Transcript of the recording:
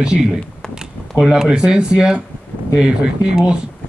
Chile, con la presencia de efectivos.